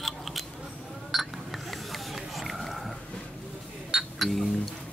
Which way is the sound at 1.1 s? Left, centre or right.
Centre.